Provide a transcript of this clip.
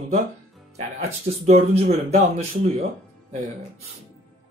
Da yani açıkçası dördüncü bölümde anlaşılıyor.